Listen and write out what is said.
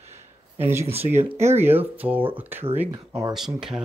And as you can see, an area for a Keurig or some kind